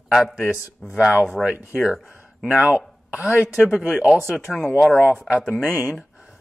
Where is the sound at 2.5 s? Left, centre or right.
Right.